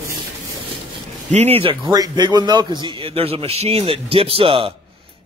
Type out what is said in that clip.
He needs a great big one though, because there's a machine that dips a.